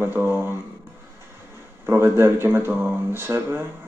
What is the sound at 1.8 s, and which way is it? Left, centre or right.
Speech, right.